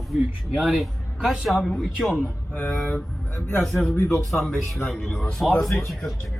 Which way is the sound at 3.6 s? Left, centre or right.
Centre.